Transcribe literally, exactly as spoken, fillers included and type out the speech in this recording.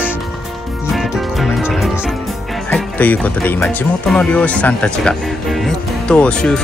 いいこと一個もないんじゃないですかね。はい、ということで今地元の漁師さんたちがネットを修復。